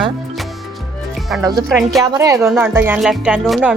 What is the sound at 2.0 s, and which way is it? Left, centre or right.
Speech, centre.